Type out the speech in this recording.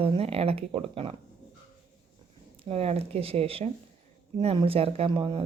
ഒന്ന് ഇളക്കി കൊടുക്കണം. അത് ഇളക്കിയ ശേഷം പിന്നെ നമ്മൾ ചേർക്കാൻ പോകുന്നത്.